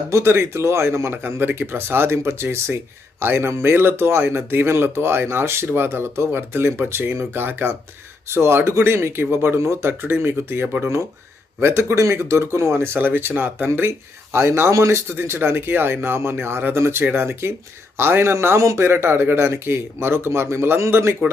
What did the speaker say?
అద్భుత రీతిలో ఆయన మనకందరికీ ప్రసాదింపజేసి ఆయన మేళ్లతో, ఆయన దీవెనలతో, ఆయన ఆశీర్వాదాలతో వర్ధలింప చేయును గాక. సో అడుగుడి మీకు ఇవ్వబడును, తట్టుడి మీకు తీయబడును, వెతకుడి మీకు దొరుకును అని సెలవిచ్చిన ఆ తండ్రి ఆయన నామాన్ని స్తుతించడానికి, ఆయన నామాన్ని ఆరాధన చేయడానికి, ఆయన నామం పేరట అడగడానికి మరొక మారు మిమ్మల్ని అందరినీ కూడా.